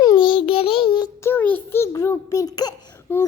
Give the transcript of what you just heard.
நேயர்களே, EQVC குரூப்பிற்கு.